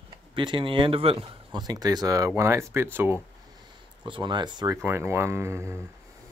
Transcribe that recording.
Bit in the end of it. I think these are 1/8 bits, or what's 1/8, 3.1.